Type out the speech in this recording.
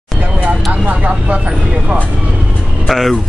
That way I know I got the bus, I can see your car. Oh.